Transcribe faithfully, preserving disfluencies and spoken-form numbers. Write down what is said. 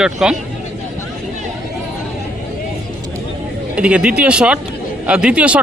Dot com. এদিকে দ্বিতীয় shot, দ্বিতীয় শট।